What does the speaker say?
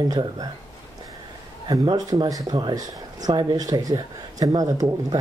Went over. And much to my surprise, 5 minutes later, their mother brought them back.